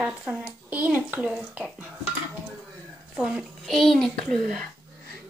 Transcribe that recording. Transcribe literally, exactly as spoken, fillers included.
Van een ene kleur, kijk maar. Van ene kleur.